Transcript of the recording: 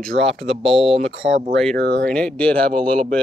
Dropped the bowl on the carburetor, and it did have a little bit.